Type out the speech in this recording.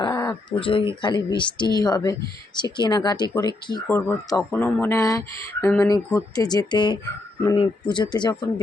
পুজোয় খালি বৃষ্টিই হবে, সে কেনাকাটি করে কী করব? তখনও মনে হয় মানে ঘুরতে যেতে, মানে পুজোতে যখন।